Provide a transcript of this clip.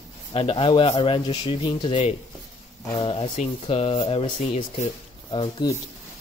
And I will arrange shipping today. I think everything is good.